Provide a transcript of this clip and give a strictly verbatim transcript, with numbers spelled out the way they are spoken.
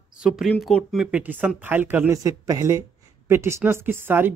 Supreme court में petition file करने से पहले पिटिशनर्स की सारी।